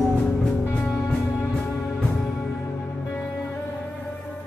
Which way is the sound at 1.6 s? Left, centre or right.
Left.